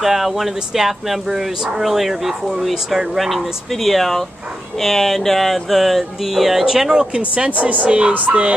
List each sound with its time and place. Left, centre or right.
0.0 s speech: centre
7.2 s a woman's voice: right